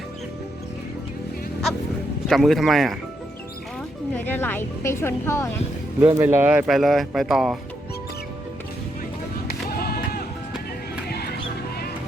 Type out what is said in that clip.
จับมือทำไมอ่ะ อ๋อหนูจะไหลไปชนท่อไง เลื่อนไปเลยไปเลยไปต่อ